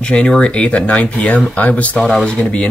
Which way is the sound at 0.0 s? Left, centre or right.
Centre.